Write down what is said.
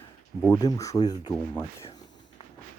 Будемо щось думати.